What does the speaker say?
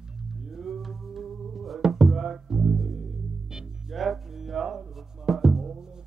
You attract me, get me out of my hole.